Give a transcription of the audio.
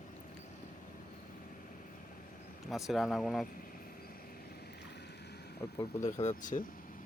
মাছের আনাগোনা অল্প অল্প দেখা যাচ্ছে।